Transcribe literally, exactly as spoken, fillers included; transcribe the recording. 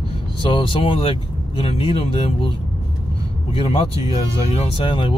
So if someone's like gonna need them, then we'll we'll get them out to you guys. Like, you know what I'm saying? Like.